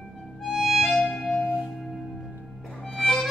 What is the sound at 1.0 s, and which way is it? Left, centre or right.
Music, centre.